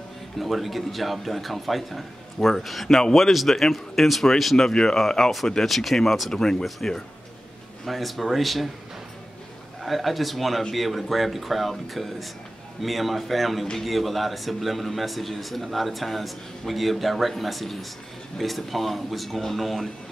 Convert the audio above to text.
In order to get the job done come fight time. Word. Now, what is the inspiration of your outfit that you came out to the ring with here? My inspiration? I just want to be able to grab the crowd because me and my family, we give a lot of subliminal messages, and a lot of times we give direct messages based upon what's going on.